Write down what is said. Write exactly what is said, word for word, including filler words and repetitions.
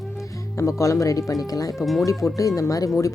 நம்ம குழம்பு ரெடி பண்ணிக்கலாம். இப்போ மூடி போட்டு இந்த மாதிரி மூடி.